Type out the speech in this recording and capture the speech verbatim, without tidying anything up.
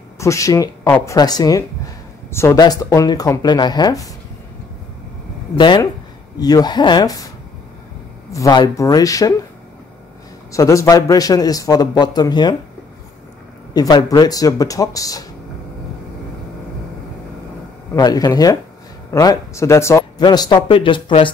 pushing or pressing it. So that's the only complaint I have. Then you have vibration. So this vibration is for the bottom here. It vibrates your buttocks. Right, you can hear. Right, so that's all. If you wanna stop it, just press.